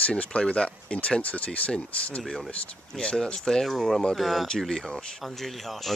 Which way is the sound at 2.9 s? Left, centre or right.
Centre.